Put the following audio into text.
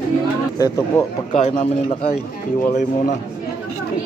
Ito po, pagkain namin ni Lakay. Hiwalay muna.